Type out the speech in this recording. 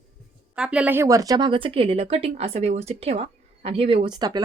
आपल्याला हे वरच्या भागाचं केलेलं कटिंग असं व्यवस्थित ठेवा आणि हे व्यवस्थित आपल्याला.